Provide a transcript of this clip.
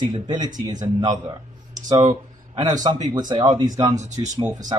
Concealability is another. So I know some people would say, oh, these guns are too small for